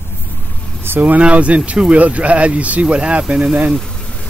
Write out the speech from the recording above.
So when I was in two-wheel drive, you see what happened, and then